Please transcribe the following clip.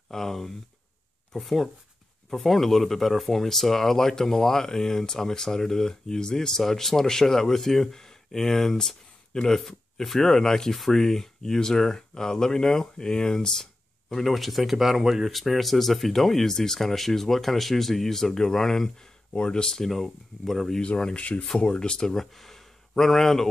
performed a little bit better for me. So I liked them a lot, and I'm excited to use these. So I just want to share that with you. And you know, if you're a Nike Free user, let me know, and let me know what you think about them, what your experience is. If you don't use these kind of shoes, what kind of shoes do you use to go running, or just, you know, whatever you use a running shoe for, just to run around.